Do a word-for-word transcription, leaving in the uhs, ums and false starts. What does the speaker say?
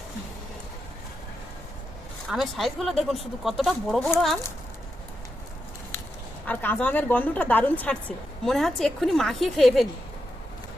আমের সাইজগুলো দেখুন শুধু, কতটা বড় বড় আম। আর কাঁচা আমের গন্ধটা দারুণ ছাড়ছে, মনে হচ্ছে এক্ষুনি মাখিয়ে খেয়ে ফেলি।